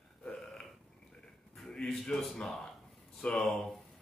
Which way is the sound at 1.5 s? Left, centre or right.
Centre.